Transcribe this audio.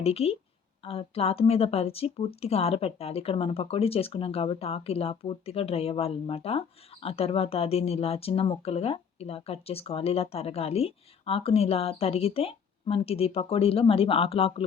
కడిగి క్లాత్ మీద పరిచి పూర్తిగా ఆరబెట్టాలి. ఇక్కడ మనం పకోడీ చేసుకున్నాం కాబట్టి ఆకు ఇలా పూర్తిగా డ్రై అవ్వాలన్నమాట. ఆ తర్వాత దీన్ని ఇలా చిన్న ముక్కలుగా ఇలా కట్ చేసుకోవాలి. ఇలా తరగాలి. ఆకుని ఇలా తరిగితే మనకి ఇది పకోడీలో మరి ఆకులు ఆకులు.